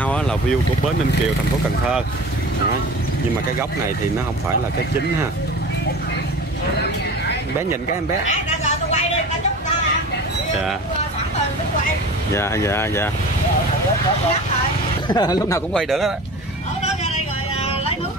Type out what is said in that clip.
Là view của bến Ninh Kiều, thành phố Cần Thơ. Đó. Nhưng mà cái góc này thì nó không phải là cái chính ha. Bé nhìn cái em bé. Dạ. Dạ dạ dạ. Lúc nào cũng quay được á.